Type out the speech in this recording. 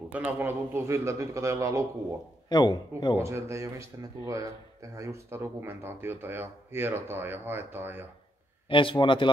Tänä vuonna tuntuu siltä, että nyt katsellaan lukua. Lukua sieltä ja mistä ne tulee ja tehdään just sitä dokumentaatiota ja hierotaan ja haetaan. Ja Ensi vuonna.